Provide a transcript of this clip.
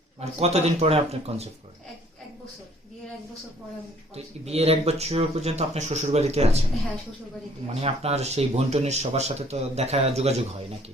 মানে কতদিন পরে আপনি কনসেপ্ট করেন? এক বছর, বিয়ের এক বছর পরে আমি তো বিয়ের এক বছর পর্যন্ত আপনার শ্বশুর বাড়িতে আছেন? হ্যাঁ, শ্বশুর বাড়িতে। মানে আপনার সেই বোন টোনের সবার সাথে তো দেখা যোগাযোগ হয় নাকি?